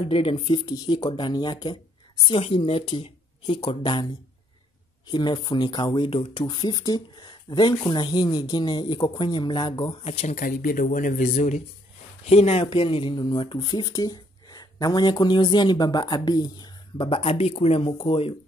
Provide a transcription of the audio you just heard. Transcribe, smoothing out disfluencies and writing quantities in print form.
150 hiko ndani yake, sio hii neti, hiko ndani imefunika window 250. Then kuna hii nyingine iko kwenye mlango, acha nikaribie ndio uone vizuri. Hii nayo pia nilinunua 250 na mwenye kuniuzia ni Baba Abi, Baba Abi kule Mukoyo.